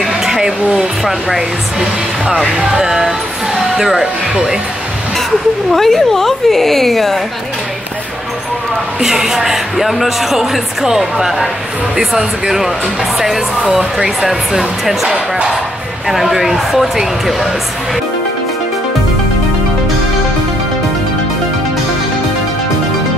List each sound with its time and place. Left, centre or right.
0.2 s a sound: centre
1.8 s speech: centre
5.7 s a woman's voice: centre
9.0 s speech: centre
16.1 s speech: centre